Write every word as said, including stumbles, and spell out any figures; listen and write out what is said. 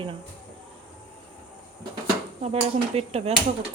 না। আবার এখন পেটটা ব্যথা করছে।